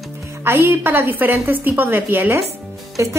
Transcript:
Hay para diferentes tipos de pieles. Este